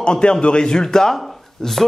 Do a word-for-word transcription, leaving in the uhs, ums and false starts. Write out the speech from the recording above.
En termes de résultats,